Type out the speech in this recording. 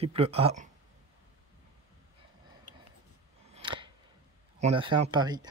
Triple A. On a fait un pari.